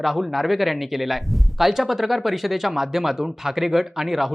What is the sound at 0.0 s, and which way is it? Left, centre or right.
Speech, centre.